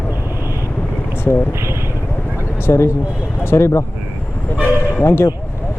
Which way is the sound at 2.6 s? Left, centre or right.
Left.